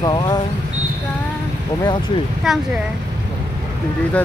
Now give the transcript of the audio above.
早安。早安。我们要去上学。弟弟在。